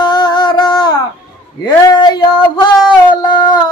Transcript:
এই অভোলা।